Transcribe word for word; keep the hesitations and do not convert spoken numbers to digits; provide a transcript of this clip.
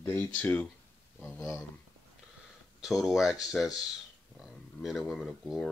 Day two of um, Total Access, um, Men and Women of Glory.